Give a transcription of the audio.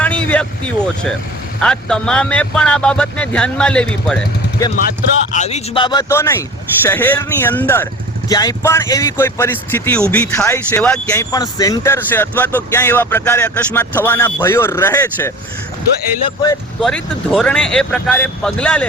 વ્યક્તિઓ છે, આ તમામે પણ આ બાબતને ધ્યાનમાં લેવી પડે કે માત્ર આવી જ બાબતો નહીં, શહેરની અંદર ક્યાંય પણ એવી કોઈ પરિસ્થિતિ ઊભી થાય છે, એવા ક્યાંય પણ સેન્ટર છે અથવા તો ક્યાંય એવા પ્રકારે અકસ્માત થવાના ભયો રહે છે, તો એ લોકોએ ત્વરિત ધોરણે એ પ્રકારે પગલાં.